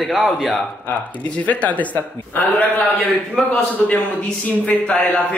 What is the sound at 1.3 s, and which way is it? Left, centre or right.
Speech, left.